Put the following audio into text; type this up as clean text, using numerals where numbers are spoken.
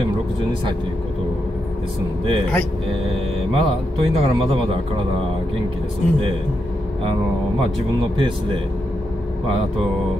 も62歳ということですので、はい。まだと言いながらまだまだ体元気ですので、まあ、自分のペースで、まあ、あと。